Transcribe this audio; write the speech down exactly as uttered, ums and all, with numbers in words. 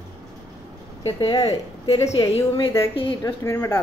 कहते हैं तेरे से यही उम्मीद है कि डस्टबिन में डाल।